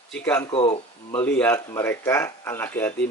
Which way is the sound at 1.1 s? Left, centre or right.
Centre.